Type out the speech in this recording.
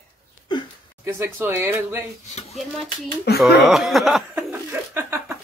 ¿Qué sexo eres, güey? Bien machín. Oh.